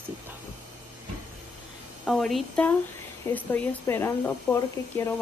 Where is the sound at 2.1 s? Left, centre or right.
Centre.